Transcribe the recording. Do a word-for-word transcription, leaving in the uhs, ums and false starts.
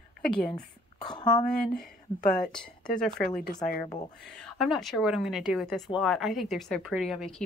Again, common, but those are fairly desirable. I'm not sure what I'm gonna do with this lot. I think they're so pretty. I may keep